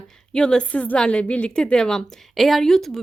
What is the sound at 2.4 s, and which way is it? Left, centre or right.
Speech, centre.